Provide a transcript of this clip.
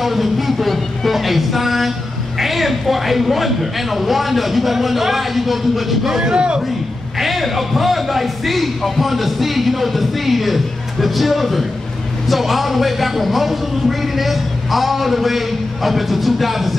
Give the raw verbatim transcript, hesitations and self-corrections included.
Chosen people for a sign and for a wonder. And a wonder. You gonna wonder why you go through what you go through. Read. And upon thy seed. Upon the seed, you know what the seed is? The children. So all the way back when Moses was reading this, all the way up into two thousand.